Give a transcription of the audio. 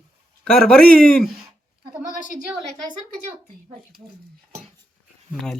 कारभारीन. आता मग अशी जेवलाय काय, सारखं जेवताय बारकी पोरं. नाही.